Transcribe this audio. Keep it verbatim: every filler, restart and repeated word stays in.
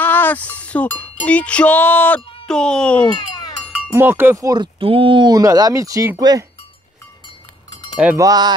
Asso diciotto! Ma che fortuna! Dammi il cinque. E vai!